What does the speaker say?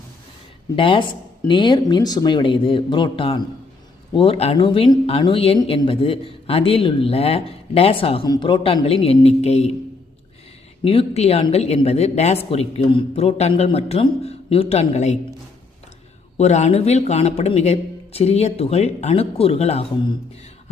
Days நேர் மின் சுமையுடையது. Proton. ஓர் அணுவின் அணு எண் என்பது அதிலுள்ள டேஸ் ஆகும். புரோட்டான்களின் எண்ணிக்கை. நியூக்ளியான்கள் என்பது டேஸ் குறிக்கும். புரோட்டான்கள் மற்றும் நியூட்ரான்களை. ஒரு அணுவில் காணப்படும் மிகச்சிறிய துகள் அணுக்கூறுகள் ஆகும்.